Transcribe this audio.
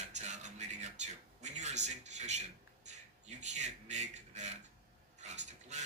I'm leading up to. When you are zinc deficient, you can't make that prostaglandin.